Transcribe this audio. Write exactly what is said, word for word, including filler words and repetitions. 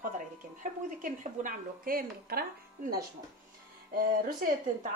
خضرة إذا كان نحبوا، إذا كان نحبوا نعملوا كان القرع نجموا. ال recette نتاع.